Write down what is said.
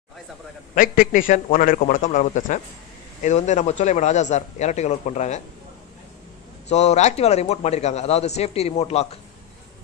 Bike technician 1 இருக்கும். வணக்கம், நான் பேசுகிறேன். இது வந்து நம்ம சோலைமேடு ராஜா sir electrical work பண்ணுறாங்க. ஸோ ஒரு ஆக்டிவாவில் ரிமோட் மாட்டிருக்காங்க, அதாவது safety remote lock.